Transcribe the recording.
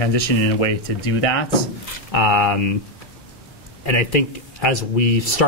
Transition in a way to do that. And I think as we start